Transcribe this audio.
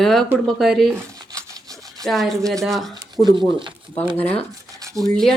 കുടുംബക്കാർ ആയുർവേദ കുടുംബമാണ്. അപ്പം അങ്ങനെ പുള്ളിയാണ്.